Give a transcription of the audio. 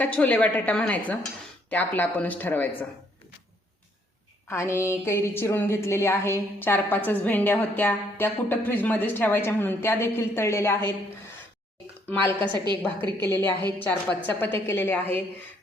छोले बटाटा म्हणायचं, ते आपलं आपणच ठरवायचं. आणि कैरी चिरून घेतलेली आहे. 4-5च भेंड्या होत्या, त्या कुठं फ्रीजमध्येच ठेवायच्या म्हणून त्या देखील तळलेल्या आहेत. मालकासाठी एक भाकरी केलेली आहे, 4-5 चपात्या केलेल्या आहे.